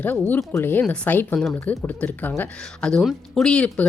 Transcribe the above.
ஊருக்குள்ளேயே இந்த சைட் வந்து நம்மளுக்கு கொடுத்துருக்காங்க. அதுவும் குடியிருப்புகள்.